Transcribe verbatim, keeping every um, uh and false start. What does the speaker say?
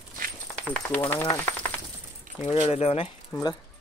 ഉണങ്ങാൻ ഇവിടെ എവിടെയല്ലേ അവനെ നമ്മൾ.